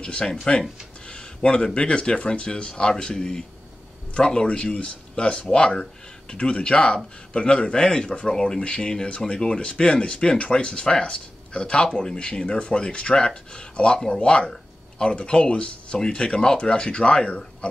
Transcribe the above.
The same thing. One of the biggest differences is obviously the front loaders use less water to do the job, but another advantage of a front loading machine is when they go into spin, they spin twice as fast as a top loading machine. Therefore, they extract a lot more water out of the clothes, so when you take them out, they're actually drier.